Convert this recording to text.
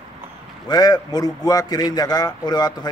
We Mũrungu wa Kĩrĩnyaga ũrĩa watũhe.